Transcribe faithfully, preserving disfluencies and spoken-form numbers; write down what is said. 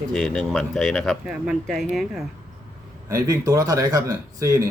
เจหนึ่งมั่นใจนะครับ ค่ะ มั่นใจแฮงค่ะ ให้วิ่งตัวละเท่าไหร่ครับเนี่ยสี่นี่